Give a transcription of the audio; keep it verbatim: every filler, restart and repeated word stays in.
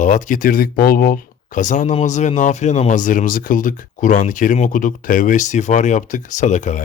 Salavat getirdik bol bol. Kaza namazı ve nafile namazlarımızı kıldık. Kur'an-ı Kerim okuduk, tevbe istiğfar yaptık, sadaka verdik.